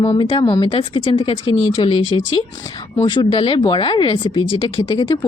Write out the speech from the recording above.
মমিতাস kitchen থেকে আজকে নিয়ে চলে এসেছি মসুর ডালের বড়ার রেসিপি, যেটা খেতে খেতে।